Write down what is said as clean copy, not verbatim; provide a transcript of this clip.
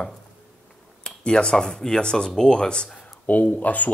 E essas borras ou a sua